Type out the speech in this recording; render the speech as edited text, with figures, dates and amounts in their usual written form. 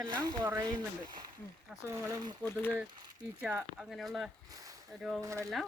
എല്ലാം കുറയുന്നുണ്ട്. അസുഖങ്ങളും കൊതുക്, ഈച്ച അങ്ങനെയുള്ള രോഗങ്ങളെല്ലാം.